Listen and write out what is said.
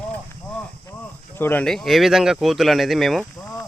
చూడండి ఏ విధంగా కోతులు అనేది మేము.